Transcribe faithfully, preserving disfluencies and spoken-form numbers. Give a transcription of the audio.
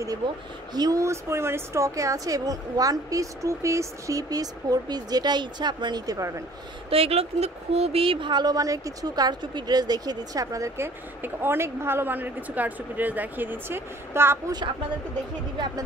দিব। হিউজ পরিমাণে স্টকে আছে এবং one piece, two piece, three piece, four piece যেটা ইচ্ছা আপনারা নিতে পারবেন। তো এগুলো কিন্তু খুবই ভালো মানের কিছু কারচুপি ড্রেস দেখিয়ে দিচ্ছি আপনাদেরকে, অনেক ভালো মানের কিছু কারচুপি ড্রেস দেখিয়ে দিচ্ছি। তো আপুস আপনাদেরকে দেখিয়ে দিবে আপনাদের।